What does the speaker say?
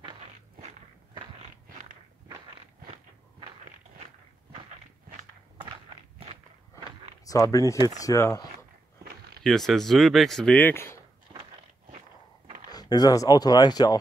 Zwar bin ich jetzt hier, hier ist der Sülbecksweg. Wie gesagt, das Auto reicht ja auch.